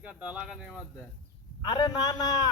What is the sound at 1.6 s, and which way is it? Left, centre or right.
Speech, left.